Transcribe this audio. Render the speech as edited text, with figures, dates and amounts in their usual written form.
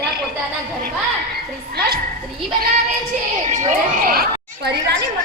પોતાના ઘરમાં Christmas tree બનાવે છે, જો. પરિરાની.